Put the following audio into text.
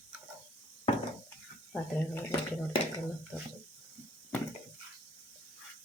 ಪಾತ್ರೆಗಳು വെക്കുന്നിടത്തൊക്കെ ഒന്ന് തുടച്ചു.